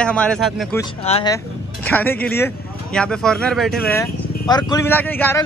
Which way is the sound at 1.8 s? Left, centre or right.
Centre.